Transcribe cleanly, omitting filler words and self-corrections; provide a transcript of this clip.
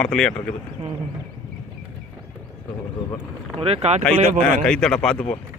மரத்துலேயே இருக்குது. ஒரே காட்டுக்குள்ளேயே போகிறாங்க. கைத்தடை பார்த்து போ.